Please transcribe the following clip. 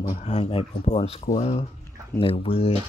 បង្ហាញឲ្យបងប្អូនស្គាល់នៅវាល។